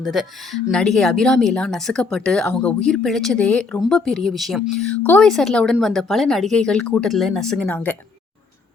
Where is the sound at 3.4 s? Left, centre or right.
Left.